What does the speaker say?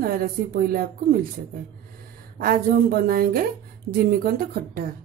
नया रेसिपी पहले आपको मिल सके। आज हम बनाएंगे जिमीकंद खट्टा।